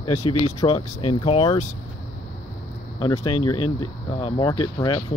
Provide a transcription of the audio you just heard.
SUVs, trucks, and cars. Understand your end market, perhaps.